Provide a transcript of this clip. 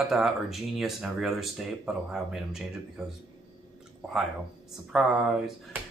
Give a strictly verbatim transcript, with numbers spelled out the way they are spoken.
Got that, or Genius in every other state, but Ohio made them change it because Ohio. Surprise.